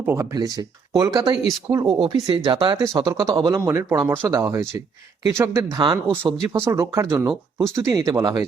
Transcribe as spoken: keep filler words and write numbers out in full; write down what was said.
প্রভাব ফেলেছে। কলকাতায় স্কুল ও অফিসে যাতায়াতে সতর্কতা অবলম্বনের পরামর্শ দেওয়া হয়েছে। কৃষকদের ধান ও সবজি ফসল রক্ষার জন্য প্রস্তুতি নিতে বলা হয়েছে।